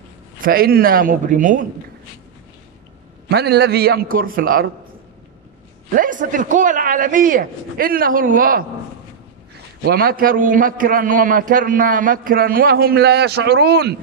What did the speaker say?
فإنا مبرمون. من الذي يمكر في الأرض؟ ليست القوى العالمية، إنه الله. ومكروا مكرا ومكرنا مكرا وهم لا يشعرون.